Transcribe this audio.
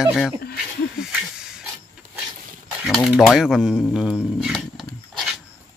Vét. Lắm ông đói còn.